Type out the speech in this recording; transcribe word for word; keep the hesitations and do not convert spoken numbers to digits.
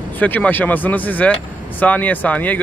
Söküm aşamasını size saniye saniye